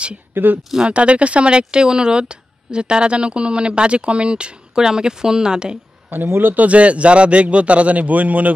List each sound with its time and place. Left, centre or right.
0.3 s speech: right
0.8 s speech: right
6.0 s speech: right
6.5 s a man's voice: right